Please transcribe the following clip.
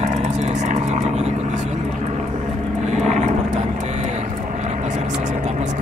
Todos estamos en muy buena condición. Lo importante era pasar estas etapas.